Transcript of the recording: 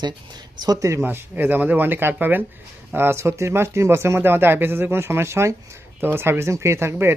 36 মাস। এই যে আমাদের ওয়ারেন্টি কার্ড পাবেন 36 মাস, 3 বছরের মধ্যে আমাদের আইপিএস এর কোনো সমস্যা হয় তো সার্ভিসিং ফ্রি থাকবে।